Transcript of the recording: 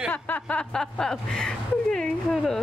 Okay, hold on.